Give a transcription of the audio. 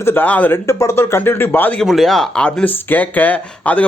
எடுத்துட்டா அந்த ரெண்டு படத்தோட கண்டினியூட்டி பாதிக்கும் இல்லையா அப்படின்னு கேட்க, அதுக்கு.